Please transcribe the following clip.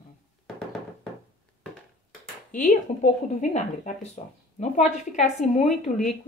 E um pouco do vinagre, tá, pessoal? Não pode ficar assim muito líquido.